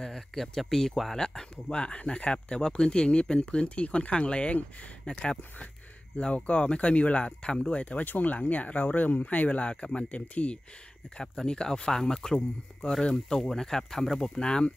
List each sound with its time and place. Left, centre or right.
0.0 s speech: centre
1.1 s speech: centre
1.8 s speech: left
8.0 s speech: left
11.1 s speech: left
14.2 s speech: centre